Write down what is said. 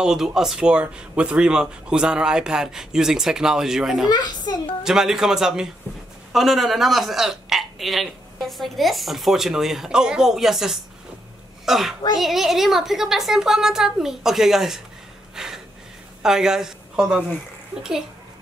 We'll do us four with Rima, who's on her iPad using technology right now. Jamal, you come on top of me. Oh, no, no, no, not. It's like this. Unfortunately. Oh, whoa, yes, yes. Wait, Rima, pick up and put him on top of me. Okay, guys. All right, guys. Hold on to me. Okay.